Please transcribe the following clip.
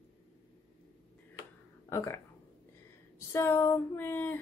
Okay, so,